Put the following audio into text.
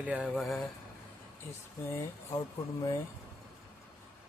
लिए आया हुआ है। इसमें आउटपुट में।